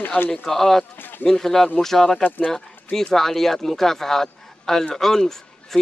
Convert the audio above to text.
اللقاءات من خلال مشاركتنا في فعاليات مكافحة العنف.